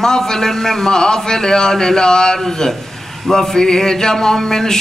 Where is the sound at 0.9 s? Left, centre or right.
Left.